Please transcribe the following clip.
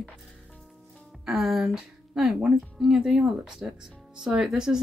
And no, one of, yeah, they are lipsticks. So this is